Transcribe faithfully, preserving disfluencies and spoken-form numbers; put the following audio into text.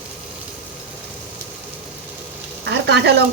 আর কাঁচা লঙ্কা।